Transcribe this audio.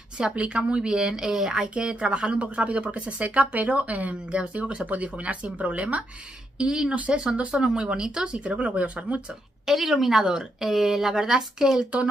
Se aplica muy bien, hay que trabajarlo un poco rápido porque se seca, pero ya os digo que se puede difuminar sin problema. Y no sé, son dos tonos muy bonitos y creo que los voy a usar mucho. El iluminador, la verdad es que el tono